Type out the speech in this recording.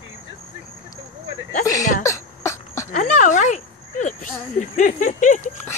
That's enough. I know, right?